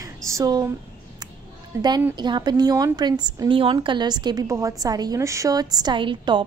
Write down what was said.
So then यहाँ पे neon prints, neon colours के भी बहुत सारे shirt style top.